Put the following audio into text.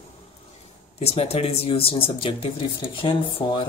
This method is used in subjective refraction for